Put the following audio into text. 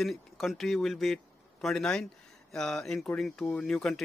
Country will be 29, including two new countries.